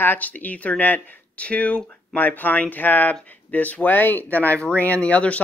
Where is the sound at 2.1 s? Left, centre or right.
Left.